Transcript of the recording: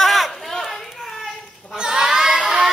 าก